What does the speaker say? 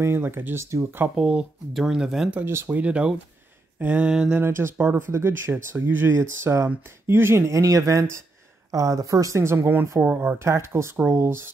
Like I just do a couple during the event. I just wait it out, and then I just barter for the good shit. So usually it's usually in any event, the first things I'm going for are tactical scrolls.